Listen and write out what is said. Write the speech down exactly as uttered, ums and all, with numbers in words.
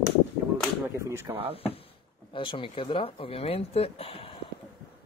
Mettiamolo giù prima che finisca male. Adesso mi cadrà, ovviamente.